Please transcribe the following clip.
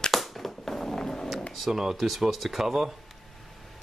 So now this was the cover.